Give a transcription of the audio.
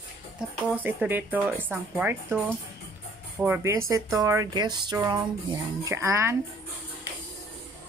Tapos, ito dito, isang kwarto for visitor, guest room. Yan, dyan.